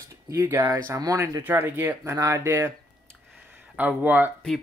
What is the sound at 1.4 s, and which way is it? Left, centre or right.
Speech, right.